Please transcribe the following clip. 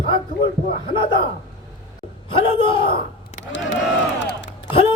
파크골프 하나다! 하나다! 하나!